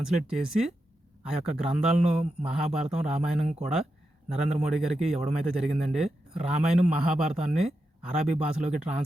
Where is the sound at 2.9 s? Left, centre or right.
Centre.